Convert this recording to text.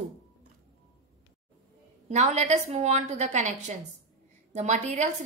Now let us move on to the connections. The materials